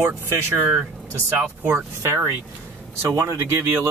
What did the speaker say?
Fort Fisher to Southport Ferry. So wanted to give you a little